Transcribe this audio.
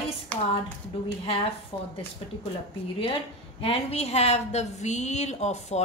Card do we have for this particular period? And we have the Wheel of Fortune.